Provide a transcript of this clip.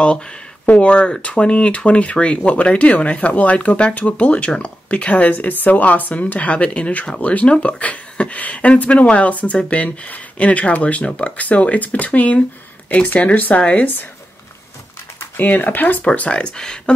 For 2023, what would I do? And I thought, well, I'd go back to a bullet journal because it's so awesome to have it in a traveler's notebook. And it's been a while since I've been in a traveler's notebook. So it's between a standard size and a passport size. Now